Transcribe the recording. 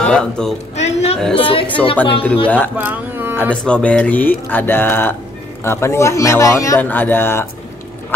Untuk suapan yang kedua, ada strawberry, ada apa nih, melon, dan ada.